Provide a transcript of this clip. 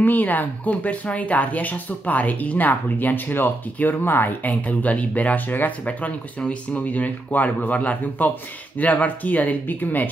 Milan con personalità riesce a stoppare il Napoli di Ancelotti, che ormai è in caduta libera. Cioè ragazzi, bentornati in questo nuovissimo video nel quale volevo parlarvi un po' della partita del big match.